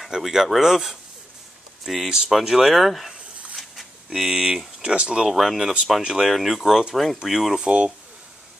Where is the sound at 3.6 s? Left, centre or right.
Centre.